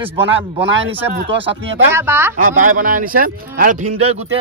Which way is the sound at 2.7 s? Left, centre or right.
Right.